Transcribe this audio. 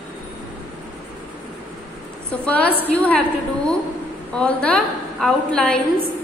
So first you have to do all the outlines.